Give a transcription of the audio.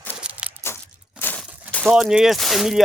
To nie jest Emilia.